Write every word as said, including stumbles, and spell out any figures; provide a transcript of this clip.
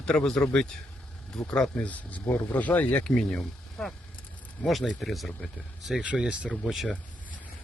Треба зробити двократний збор врожаю, як мінімум. Так. Можна і три зробити. Це якщо є робоча.